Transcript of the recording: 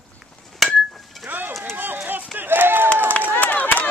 Go! Come on, bust it!